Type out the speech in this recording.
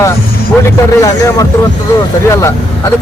ಕೂಲಿಕಾರರಿಗೆ ಅನ್ಯಾಯ ಮಾಡ್ತಿರುವಂಥದ್ದು ಸರಿಯಲ್ಲ. ಅದಕ್ಕೆ.